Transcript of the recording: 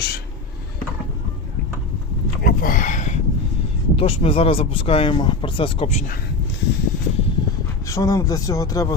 Опа. Тож ми зараз запускаємо процес копчення. Що нам для цього треба?